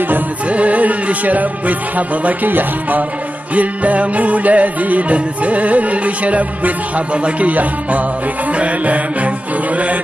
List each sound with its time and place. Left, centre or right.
0.5 s music: right
3.5 s music: right